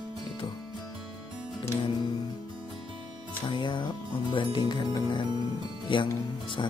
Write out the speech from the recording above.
Itu dengan saya membandingkan dengan yang